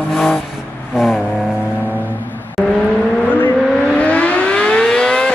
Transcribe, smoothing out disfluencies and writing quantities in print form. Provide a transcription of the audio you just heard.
(no speech)